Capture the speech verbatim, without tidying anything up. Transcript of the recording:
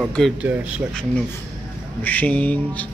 A good uh, selection of machines.